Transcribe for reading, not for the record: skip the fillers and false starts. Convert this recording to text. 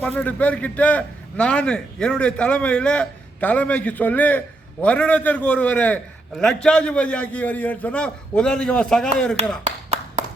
12 பேர்கிட்ட நான் என்னுடைய தலைமைக்கு சொல்லி வருடத்திற்கு ஒருவரை லட்சாதிபதி ஆக்கி வருகிறேன்னு சொன்னால் உதாரணத்துக்கு சகாயம் இருக்கிறான்.